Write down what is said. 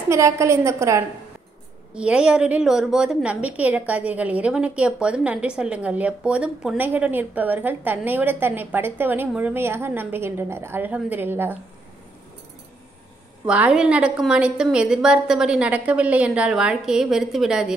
Miracle in the Quran. இறையருளில் ஒருபோதும் நம்பிக்கை இழக்காதீர்கள். இறைவனுக்கு எப்போதும் நன்றி சொல்லுங்கள். எப்போதும் புன்னகையுடன் இருப்பவர்கள் தன்னை விட தன்னை படைத்தவனை முழுமையாக நம்புகின்றனர். அல்ஹம்துலில்லாஹ். வாழ்வில் நடக்கும் அனைத்தும் எதிர்பார்த்தபடி நடக்கவில்லை என்றால் வாழ்க்கையை வெறுத்து விடாதீர்கள்.